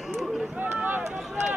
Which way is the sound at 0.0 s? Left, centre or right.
Centre.